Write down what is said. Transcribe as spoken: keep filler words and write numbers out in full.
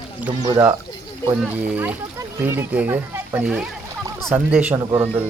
ದುಂಬುದ ಒಂಜಿ ಪೀಳಿಗೆಗ್ ಒಂಜಿ ಸಂದೇಶನ್ ಕೊರೊಂದುಲ್ಲೆರ್.